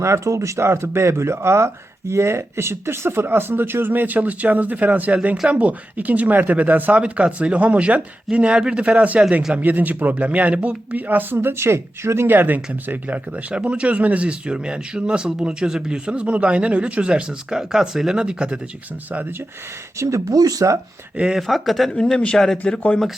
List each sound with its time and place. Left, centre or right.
0.0 s speech: right
9.6 s speech: right
11.3 s speech: right
12.3 s speech: right; by 18.6 s centre
20.0 s speech: right
21.3 s speech: centre
21.9 s speech: centre